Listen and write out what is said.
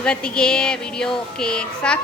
ಇವತ್ತಿಗೆ video okay ಸಾಕು.